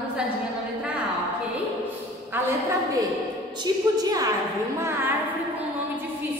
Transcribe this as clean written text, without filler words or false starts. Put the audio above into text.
Analisadinha na letra A, ok? A letra B, tipo de árvore. Uma árvore com um nome difícil.